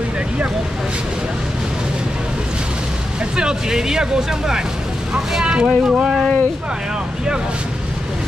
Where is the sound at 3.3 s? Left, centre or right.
Centre.